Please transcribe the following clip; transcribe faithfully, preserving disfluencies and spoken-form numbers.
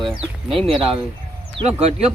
નહીં મેર આવે. પેલો ઘટિયો.